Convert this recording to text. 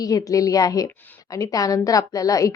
घेतलेली आहे आणि त्यानंतर आपल्याला एक.